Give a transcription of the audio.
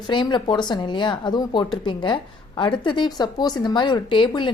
ஃப்ரேமில் போட சொன்னேன் இல்லையா, அதுவும் போட்டிருப்பீங்க. அடுத்தது சப்போஸ் இந்த மாதிரி ஒரு டேபிளில்.